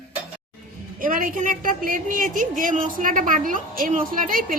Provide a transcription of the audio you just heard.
এবার এখানে একটা প্লেট নিয়েছি, যে মশলাটা বাটলাম এই মশলাটাই।